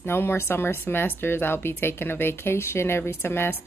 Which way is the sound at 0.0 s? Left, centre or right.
Left.